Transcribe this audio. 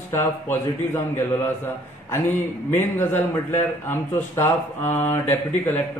Staff positive जावन गेल्लो आसा. आनी मेन गजाल म्हटल्यार आमचो staff deputy collector.